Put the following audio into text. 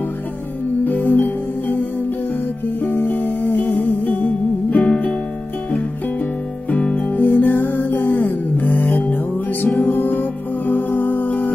Hand in hand again, in a land that knows no.